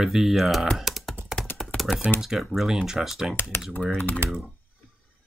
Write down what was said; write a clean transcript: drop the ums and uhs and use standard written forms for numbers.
Where things get really interesting is where you